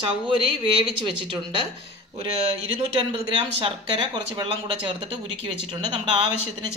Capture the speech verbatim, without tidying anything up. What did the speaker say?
ചവ്വരി വേവിച്ച് വെച്ചിട്ടുണ്ട്. ഒരു ഇരുന്നൂറ്റൻപത് ഗ്രാം ശർക്കര കുറച്ച് വെള്ളം കൂടെ ചേർത്തിട്ട് ഉരുക്കി വെച്ചിട്ടുണ്ട്. നമ്മുടെ ആവശ്യത്തിന്.